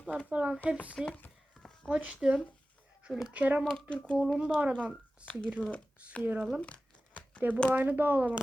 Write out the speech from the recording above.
Falan hepsi açtım. Şöyle Kerem Aktürkoğlu'nu da aradan sıyıralım. De Bruyne'ı da alalım.